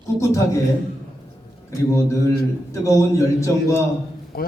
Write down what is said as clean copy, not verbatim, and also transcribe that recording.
꿋꿋하게 그리고 늘 뜨거운 열정과.